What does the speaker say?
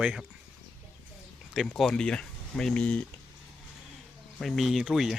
ครับ เต็มก้อนดีนะ ไม่มีรุ่ยนะ